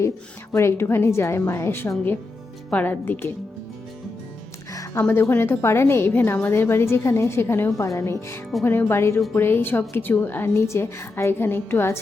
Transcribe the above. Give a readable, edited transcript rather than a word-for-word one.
ওরা একটুখানি যায় মায়ের সঙ্গে পাড়ার দিকে। আমাদের ওখানে তো পাড়া নেই, ইভেন আমাদের বাড়ি যেখানে সেখানেও পাড়া নেই। ওখানে বাড়ির উপরেই সব কিছু আর নিচে, আর এখানে একটু আছে।